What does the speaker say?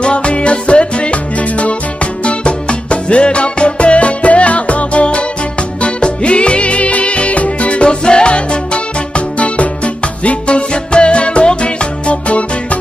Lo había sentido. Será porque te amo y no sé si tú sientes lo mismo por mí.